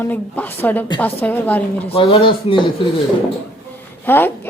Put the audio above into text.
অনেক 5-6বার বাড়ি মেরেছে। কয়বার নিয়ে চুরি করে? হ্যাঁ।